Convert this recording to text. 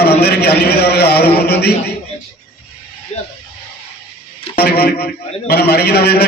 మనందరికీ అన్ని విధాలుగా ఆదుకుంటుంది. మనం అడిగిన వెంటనే.